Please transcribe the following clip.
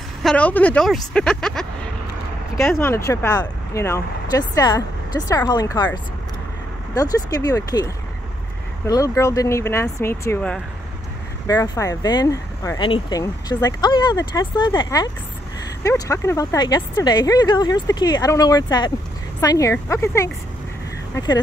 How to open the doors. If you guys want to trip out, you know, just start hauling cars. They'll just give you a key. The little girl didn't even ask me to verify a VIN or anything. She was like, oh yeah, the Tesla, the X. They were talking about that yesterday. Here you go. Here's the key. I don't know where it's at. Sign here. Okay, thanks. I could have